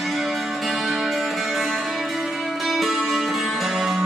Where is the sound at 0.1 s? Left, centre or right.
Centre.